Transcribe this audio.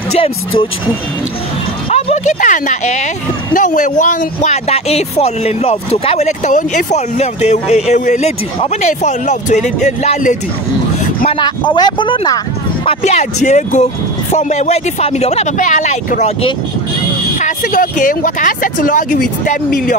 James Tochukwu, ọ bụ kịta na na onwe one nwada ị fall in love to, ka were kịta onye ị fall in love to a lady, ọ bụ na ị fall in love to a lady, mana ọ wee bụrụ na papa ya ji ego from a wealthy family, ọ bụ na papa ya likere gị, ha sị gị oke ngwa ka ha settle gị with 10 million.